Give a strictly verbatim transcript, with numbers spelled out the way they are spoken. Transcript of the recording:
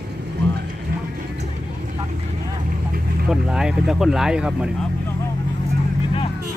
คนหลายเป็นแต่คนหลายอยู่ครับมื้อนี้